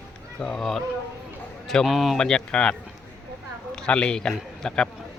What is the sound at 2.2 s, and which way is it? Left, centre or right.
A man's voice, centre.